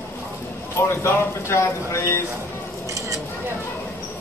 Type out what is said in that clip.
Horizontal panchayat, please.